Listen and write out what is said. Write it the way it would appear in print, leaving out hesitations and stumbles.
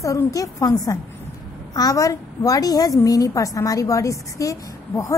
और उनके function. Our body has many parts, हमारी बॉडी के बहुत।